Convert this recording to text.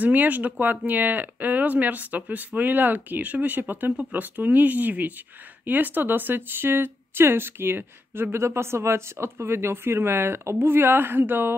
Zmierz dokładnie rozmiar stopy swojej lalki, żeby się potem po prostu nie zdziwić. Jest to dosyć ciężkie, żeby dopasować odpowiednią firmę obuwia do